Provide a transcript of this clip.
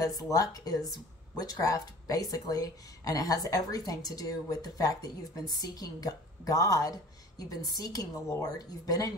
Luck is witchcraft, basically, and it has everything to do with the fact that you've been seeking God, you've been seeking the Lord, you've been in